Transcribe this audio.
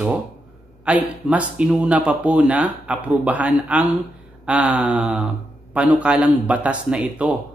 Ay mas inuna pa po na aprubahan ang panukalang batas na ito.